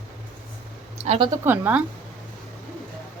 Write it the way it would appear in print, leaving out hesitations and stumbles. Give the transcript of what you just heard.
আর কতক্ষণ মা?